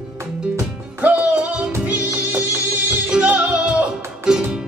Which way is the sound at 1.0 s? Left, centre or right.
Right.